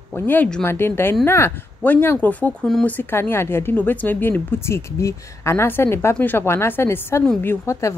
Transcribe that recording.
Wɔnyɛ adwumaden da. Ɛnna a wanya nkurɔfoɔ kunu no mu sika ne adeade na obetumi abue ne boutique bi anaasɛ ne barbering shop anaasɛ ne salon bi, whatever.